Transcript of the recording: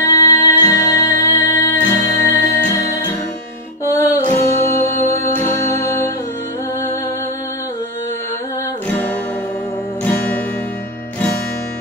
Oh.